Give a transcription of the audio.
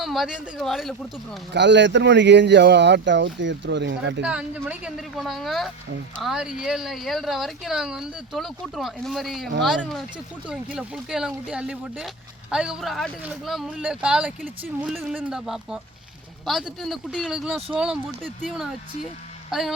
மதியத்துக்கு வாழையில கொடுத்துட்ருவாங்க. காலைல எத்தனை மணிக்கு ஏஞ்சி ஆட்டை அவுத்து எடுத்துட்டு வரீங்க காட்டுக்கு? கரெக்டாக 5 மணிக்கு எந்திரி போனாங்க. 6, 7, 7:30 வரைக்கும் நாங்கள் வந்து தொழு கூட்டுருவோம். இந்த மாதிரி மாருங்களை வச்சு கூட்டுவோம். கீழே புழுக்கையெல்லாம் கூட்டி அள்ளி போட்டு, அதுக்கப்புறம் ஆட்டுகளுக்கெல்லாம் முள் காலை கிழிச்சு முள்ளு கிள்ளு இருந்தால் பார்ப்போம். பார்த்துட்டு இந்த குட்டிகளுக்கெல்லாம் சோளம் போட்டு தீவனம் வச்சு அதுங்கெல்லாம்.